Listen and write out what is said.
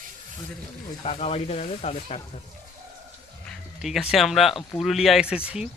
ওই পাকা বাড়িটা যাবে তাদের ট্রাক্টর। ঠিক আছে, আমরা পুরুলিয়া এসেছি।